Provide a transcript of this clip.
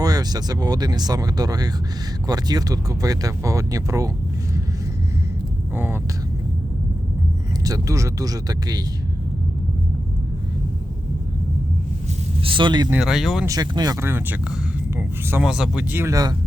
Строївся. Це був один із самих дорогих квартир тут купити по Дніпру. От. Це дуже-дуже такий солідний райончик. Ну, як райончик, ну, сама забудівля.